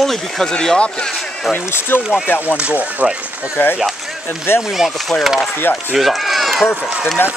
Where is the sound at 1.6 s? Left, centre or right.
Left.